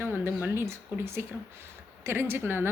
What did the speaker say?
வந்து மல்லி கூடிய சீக்கிரம் தெரிஞ்சுக்கினா தான்.